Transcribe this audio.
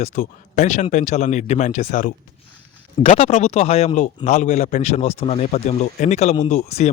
చేస్తూ పెన్షన్ పెంచాలని డిమాండ్ చేశారు. గత ప్రభుత్వ హయాంలో 4000 పెన్షన్ వస్తున్న నేపథ్యంలో ఎన్నికల ముందు సీఎం.